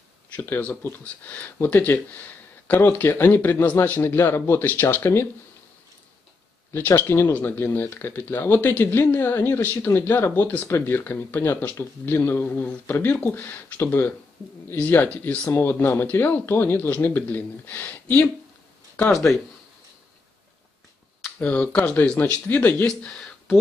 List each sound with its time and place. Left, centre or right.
1.0 s speech: centre
6.7 s speech: left
19.0 s speech: centre
21.4 s speech: centre